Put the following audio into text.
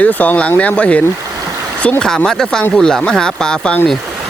อยู่สองหลังแนมบ่เห็น ซุ้มขามมาแต่ฟังพุ่นล่ะมาหาปลาฟังนี่